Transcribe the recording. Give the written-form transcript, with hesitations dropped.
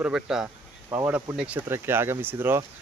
ಬೆಟ್ಟ ಪವಾಡ ಪುಣ್ಯಕ್ಷೇತ್ರಕ್ಕೆ ಆಗಮಿಸಿದರು.